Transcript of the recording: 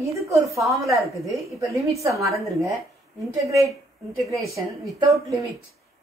இதுக்கு ஒரு ஃபார்முலா இருக்குது. இப்போ லிமிட்ஸை மறந்துருங்க. Integration without limit.